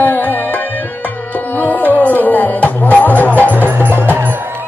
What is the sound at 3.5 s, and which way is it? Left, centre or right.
Music, right.